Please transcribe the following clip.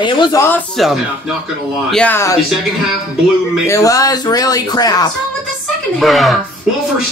It was awesome. Half, not gonna lie. Yeah. The second half blew major. It was really crap. What's wrong with the second half? Well, for